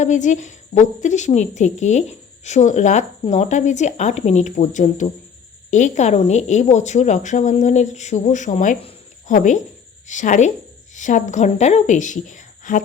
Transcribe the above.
বেজে 32 মিনিট থেকে রাত 9টা বেজে 8 মিনিট পর্যন্ত। এই কারণে এই বছর রক্ষাবন্ধনের শুভ সময় হবে 7.5 ঘন্টারও বেশি।